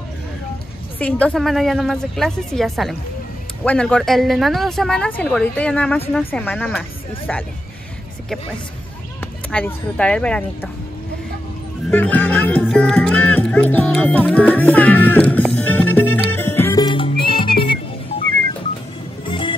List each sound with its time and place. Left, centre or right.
0.9 s speech: centre
9.2 s speech: centre
11.9 s music: centre
19.2 s music: centre